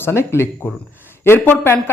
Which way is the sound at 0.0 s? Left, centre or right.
Left.